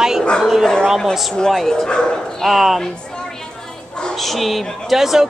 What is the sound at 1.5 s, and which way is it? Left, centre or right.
Speech, centre.